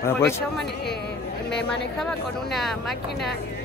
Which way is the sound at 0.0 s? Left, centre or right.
Centre.